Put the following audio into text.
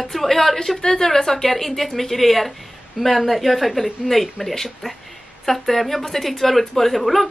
Jag köpte lite roliga saker, inte jättemycket grejer. Men jag är faktiskt väldigt nöjd med det jag köpte. Så att jag hoppas ni tyckte det var roligt både att se på vlogg.